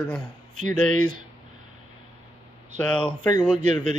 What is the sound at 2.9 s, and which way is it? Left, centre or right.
Speech, centre.